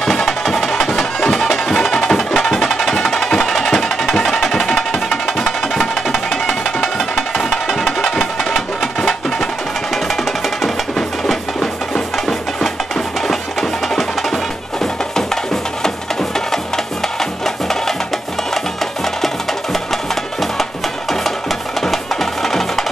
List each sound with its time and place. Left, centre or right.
0.0 s music: centre
19.2 s music: centre